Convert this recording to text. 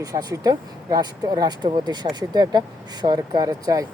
শাসিত রাষ্ট্রপতি শাসিত একটা সরকার চাই।